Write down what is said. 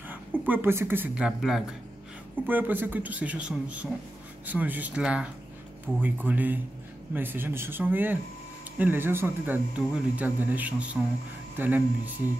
Vous pouvez penser que c'est de la blague. Vous pouvez penser que toutes ces choses sont juste là pour rigoler. Mais ces genres de choses sont réelles. Et les gens sont en train d'adorer le diable dans les chansons, dans la musique.